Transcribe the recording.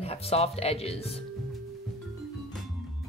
Have soft edges.